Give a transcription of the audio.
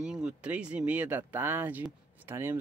Domingo, 3:30 da tarde, estaremos.